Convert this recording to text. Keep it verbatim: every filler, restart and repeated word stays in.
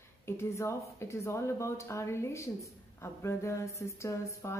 It is of it is all about our relations, our brothers, sisters, father.